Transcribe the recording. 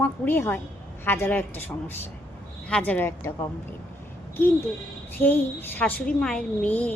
কুড়ে হয় হাজারো একটা সমস্যা, হাজারো একটা কমপ্লেন, কিন্তু সেই শাশুড়ি মায়ের মেয়ে।